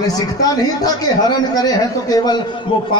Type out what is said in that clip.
मानसिकता नहीं था कि हरण करे हैं तो केवल वो।